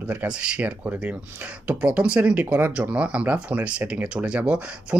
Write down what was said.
বন্ধুদের কাছে শেয়ার করে দিন। তো প্রথম সেটিংটি করার জন্য আমরা ফোনের সেটিংয়ে চলে যাব। ফোন।